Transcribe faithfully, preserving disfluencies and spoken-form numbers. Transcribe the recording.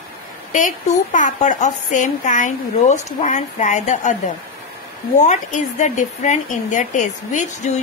Take two papad of same kind, roast one, fry the other. What is the difference in their taste? Which do